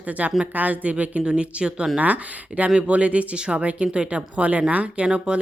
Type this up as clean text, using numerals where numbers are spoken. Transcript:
যে আপনার কাজ দেবে কিন্তু নিশ্চয়ত না। এটা আমি বলে দিচ্ছি, সবাই কিন্তু এটা বলে না। কেন বলে?